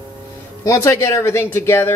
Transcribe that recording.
Once I get everything together,